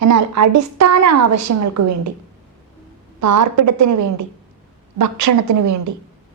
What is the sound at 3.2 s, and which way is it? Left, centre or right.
A woman's voice, right.